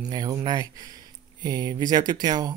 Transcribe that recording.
Ngày hôm nay. Thì video tiếp theo.